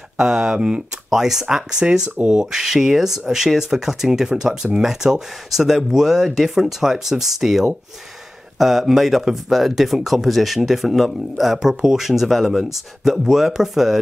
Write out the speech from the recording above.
Ice axes or shears, shears for cutting different types of metal. So there were different types of steel made up of different composition, different proportions of elements that were preferred.